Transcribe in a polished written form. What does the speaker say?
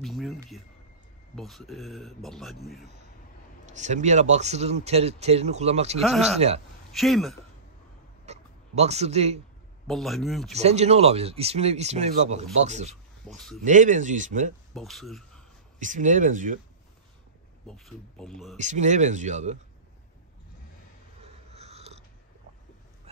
Bilmiyorum ki. Vallahi bilmiyorum. Sen bir ara Boxer'ın terini kullanmak için getirmiştin ya. Şey mi? Boxer değil. Vallahi bilmiyorum ki. Sence ne olabilir? İsmine bir bak bakayım. Boxer. Boxer. Neye benziyor ismi? Boxer. İsmi neye benziyor? Boxer. Vallahi. İsmi neye benziyor abi?